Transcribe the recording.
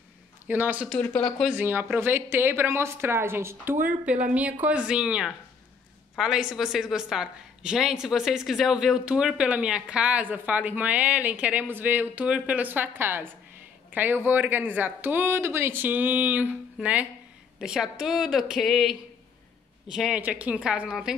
E o nosso tour pela cozinha. Eu aproveitei para mostrar, gente, tour pela minha cozinha. Fala aí se vocês gostaram. Gente, se vocês quiserem ver o tour pela minha casa, fala, irmã Ellen, queremos ver o tour pela sua casa. Que aí eu vou organizar tudo bonitinho, né? Deixar tudo ok. Gente, aqui em casa não tem